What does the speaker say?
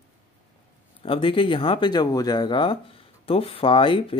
अब देखिए यहाँ पे जब हो जाएगा तो 5